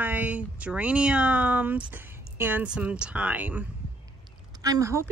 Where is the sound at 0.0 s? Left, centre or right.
Centre.